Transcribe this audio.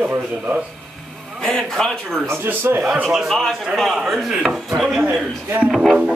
Version does. Man, controversy. I'm just saying. I haven't listened to the version in 20 years. Yeah.